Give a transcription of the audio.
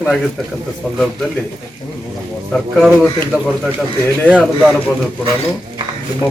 ಆಗಿರ್ತಕ್ಕಂಥ ಸಂದರ್ಭದಲ್ಲಿ ಸರ್ಕಾರದ ವತಿಯಿಂದ ಬರ್ತಕ್ಕಂಥ ಏನೇ ಅನುದಾನ ಬಂದರೂ ಕೂಡ ನಿಮ್ಮ.